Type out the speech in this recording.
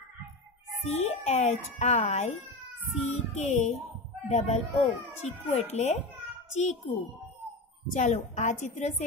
CHICKOO, chikoo એટલે ચીકુ. ચાલો, આ ચિત્ર.